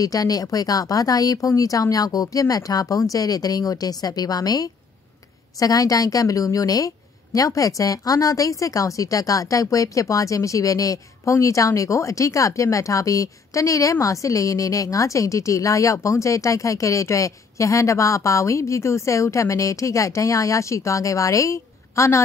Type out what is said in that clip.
တပ်နဲ့အဖွဲ့က ဘာသာရေးဘုန်းကြီးကျောင်းများကို ပြစ်မှတ်ထားဘုံကျဲတဲ့သတင်းကို တင်ဆက်ပေးပါမယ်။ စကိုင်းတိုင်း ကန့်ဘလူမြို့နယ် မြောက်ဘက်ခြမ်း အာနာသိန်းစစ်ကောင်စီတပ်က တိုက်ပွဲဖြစ်ပွားခြင်းမရှိဘဲနဲ့ ဘုန်းကြီးကျောင်းတွေကို အဓိကပြစ်မှတ်ထားပြီး တနေ့တည်းမှာ စစ်လေယာဉ်တွေနဲ့ ၅ ကြိမ်တိတိ လာရောက်ဘုံကျဲတိုက်ခိုက်ခဲ့တဲ့အတွက် ရဟန်းတပါးအပါအဝင် ပြည်သူ10ဦးထက်မနည်း ထိခိုက်ဒဏ်ရာရရှိသွားခဲ့ပါတယ်။ အာနာ